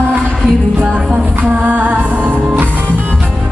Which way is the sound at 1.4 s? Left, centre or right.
Right.